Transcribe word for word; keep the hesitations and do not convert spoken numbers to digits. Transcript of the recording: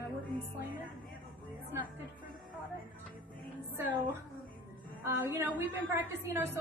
I wouldn't slam it. It's not good for the product. So, uh, you know, we've been practicing our